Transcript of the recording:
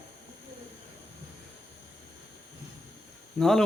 4.